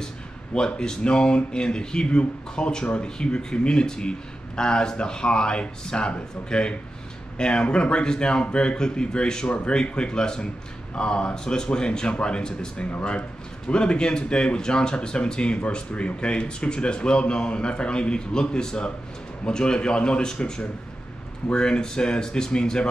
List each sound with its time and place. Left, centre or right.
0.6 s speech: centre